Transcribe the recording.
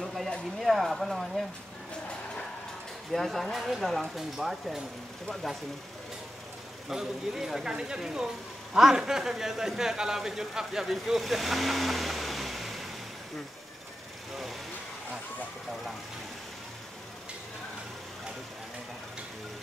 Kalau kayak gini ya, apa namanya? Biasanya ini udah langsung dibaca ini. Coba gas ini. Kalau begini mekaniknya bingung. Hah? Biasanya kalau habis tune up ya bingung. Nah, coba kita ulang. Tadi soalnya udah.